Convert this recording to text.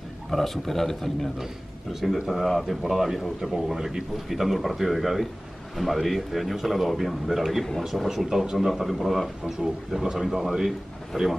Para superar esta eliminatoria. Presidente, esta temporada ha viajado usted poco con el equipo, quitando el partido de Cádiz. En Madrid este año se le ha dado bien ver al equipo. Con esos resultados que se han dado esta temporada, con sus desplazamientos a Madrid, estaríamos